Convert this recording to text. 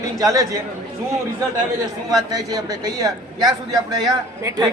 ચાલે છે, શું રિઝલ્ટ આવે છે, શું વાત થાય છે, આપણે કહીએ. ત્યાં સુધી આપણે અહીંયા.